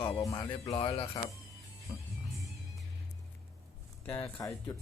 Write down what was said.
กอบออกมาเรียบร้อยแล้วครับ แก้ไขจุด